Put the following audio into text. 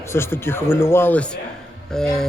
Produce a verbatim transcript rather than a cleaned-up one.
Все ж таки хвилювались. Е,